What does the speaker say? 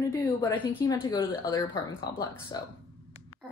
To do, but I think he meant to go to the other apartment complex, so.